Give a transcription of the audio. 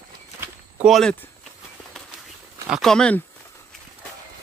Call it. I come in.